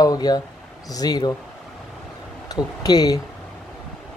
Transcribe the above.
हो गया? 0। तो के।